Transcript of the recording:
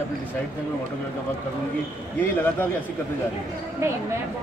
आपने डिसाइड किया कि मैं ऑटोग्राफ का वर्क करूँगी, यही लगातार ऐसी करते जा रही है? नहीं, मैं।